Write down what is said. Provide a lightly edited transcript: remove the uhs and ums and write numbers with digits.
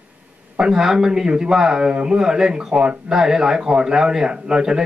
ปัญหามันมีอยู่ที่ว่าเมื่อเล่นคอร์ดได้หลายๆคอร์ดแล้วเนี่ยเราจะเล่น